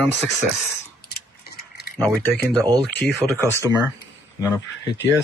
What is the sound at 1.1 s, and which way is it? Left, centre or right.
Clock, left.